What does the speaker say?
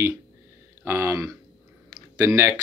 The next